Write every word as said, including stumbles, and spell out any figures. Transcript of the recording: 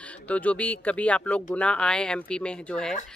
तो जो भी कभी आप लोग गुना आए एमपी में जो है।